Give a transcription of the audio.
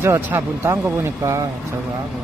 저 차 문 딴 거 보니까 저거 하고.